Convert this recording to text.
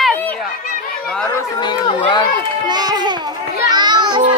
Iya, baru semingguan.